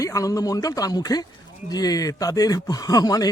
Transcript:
আনন্দ মণ্ডল তার মুখে যে তাদের মানে।